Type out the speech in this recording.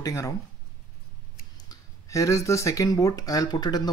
Around. Here is the second boat. I'll put it in the